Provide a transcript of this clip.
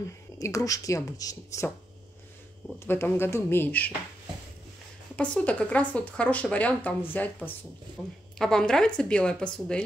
Игрушки обычные. Все. Вот в этом году меньше. Посуда как раз вот хороший вариант там взять посуду. А вам нравится белая посуда?